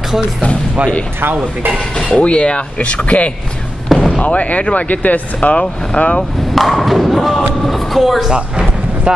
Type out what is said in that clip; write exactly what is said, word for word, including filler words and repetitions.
Close that. Like Yeah. towel thing. Oh yeah, it's okay. Oh wait, Andrew might get this. Oh, oh. Oh, of course. Stop. Stop.